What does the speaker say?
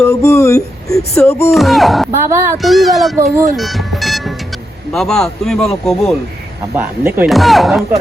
কবুল সবুল। বাবা, তুমি বলো কবুল। বাবা, তুমি বলো কবুল। আব্বা, আপনি কই না।